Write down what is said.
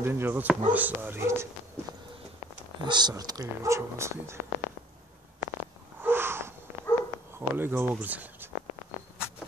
რაღაც მოსწარით. ეს სარტყელი რო ჩავასხით. ხვალე გავაგრძელებთ.